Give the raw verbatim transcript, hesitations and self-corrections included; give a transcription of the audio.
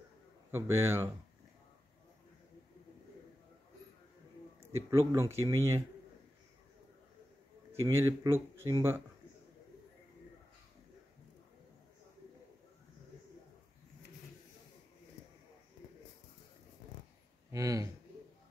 Kebel. Dipeluk dong Kiminya. Kiminya dipeluk Simba. Hmm.